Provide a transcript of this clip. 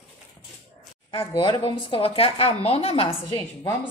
Agora vamos colocar a mão na massa, gente. Vamos